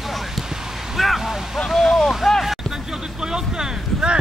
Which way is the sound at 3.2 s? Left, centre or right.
Right.